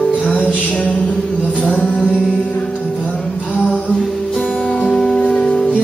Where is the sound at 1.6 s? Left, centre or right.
Left.